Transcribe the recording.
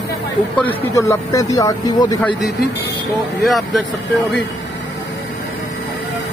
ऊपर इसकी जो लपटें थी आग की वो दिखाई दी थी। तो ये आप देख सकते हो अभी।